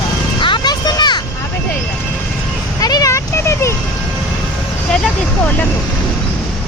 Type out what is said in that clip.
ఆపేస్తున్నా. ఆపేసేయి ఇక. అరే, రావట్లేదు ఇది. చేతిలో తీసుకో, వాళ్ళకు.